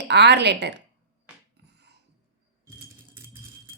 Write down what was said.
R letter.